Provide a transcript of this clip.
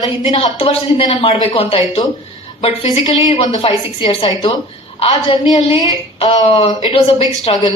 ಹಿಂದಿನ 10 ವರ್ಷದ ಹಿಂದೆ ನಾನು ಮಾಡಬೇಕು ಅಂತ ಇತ್ತು. ಬಟ್ ಫಿಸಿಕಲಿ ಒಂದು 5-6 ಇಯರ್ಸ್ ಆಯ್ತು. ಆ ಜರ್ನಿಯಲ್ಲಿ it was a big struggle.